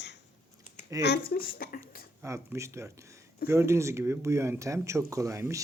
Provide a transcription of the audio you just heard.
Evet. 64. 64. Gördüğünüz gibi bu yöntem çok kolaymış.